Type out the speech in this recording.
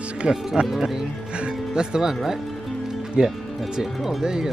Still loading. That's the one, right? Yeah, that's it. Cool, there you go.